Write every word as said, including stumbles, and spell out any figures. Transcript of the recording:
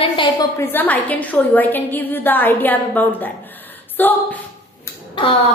Type of prism I can show you, I can give you the idea about that. So uh,